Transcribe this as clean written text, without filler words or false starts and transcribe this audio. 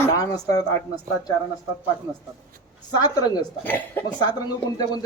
10 नसतात, 8 नसतात, 4 नसतात, 5 नसतात, 7 रंग असतात. मग 7 रंग कोणत्या कोणत्या?